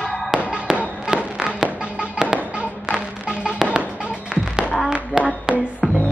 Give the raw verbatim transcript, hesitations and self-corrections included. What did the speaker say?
I got this.